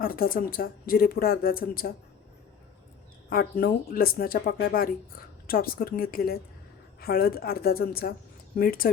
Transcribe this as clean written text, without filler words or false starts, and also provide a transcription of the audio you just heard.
अर्धा चमचा, जिरेपूड अर्धा चमचा, 8-9 लसणाच्या पाकळ्या बारीक चॉप्स करून घेतलेल्या आहेत, हळद अर्धा चमचा, मीठ.